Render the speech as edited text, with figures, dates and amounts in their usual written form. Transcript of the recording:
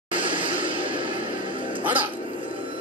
வாடா.